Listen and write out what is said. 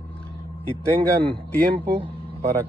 Y tengan tiempo para